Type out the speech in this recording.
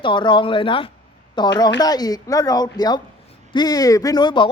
ต่อรองเลยนะ ต่อรองได้อีกแล้วเราเดี๋ยว พี่นุ้ยบอก